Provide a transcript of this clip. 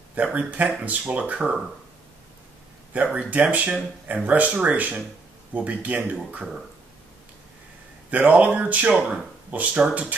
That repentance will occur. That redemption and restoration will begin to occur. That all of your children will start to